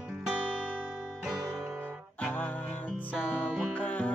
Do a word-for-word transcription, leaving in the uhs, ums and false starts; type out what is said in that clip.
At sa wakas.